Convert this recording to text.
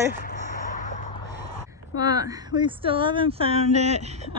Well, we still haven't found it.